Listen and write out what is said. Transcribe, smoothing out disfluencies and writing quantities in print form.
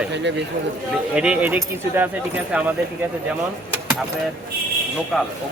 এটি কিছুটা আছে, ঠিক আছে, আমাদের, ঠিক আছে, যেমন আপনার লোকাল।